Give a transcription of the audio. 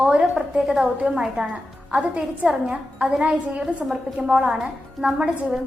ഓരോ പ്രത്യേക ദൗത്യവുമായിട്ടാണ്. അത് തിരിച്ചറിഞ്ഞ് അതിനായി ജീവിതം സമർപ്പിക്കുമ്പോഴാണ് നമ്മുടെ ജീവിതം.